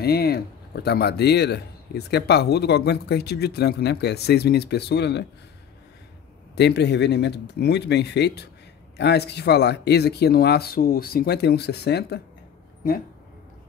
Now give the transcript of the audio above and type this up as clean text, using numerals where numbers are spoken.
Cortar madeira. Isso aqui é parrudo, aguenta qualquer tipo de tranco, né? Porque é 6 milímetros de espessura, né? Tem pré-revenimento muito bem feito. Ah, esqueci de falar. Esse aqui é no aço 5160, né?